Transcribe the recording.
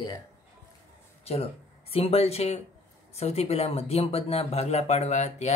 ચલો, સિમ્પલ છે. સૌથી પહેલાં મધ્યમ પદના ભાગલા પાડવા, ત્યાર.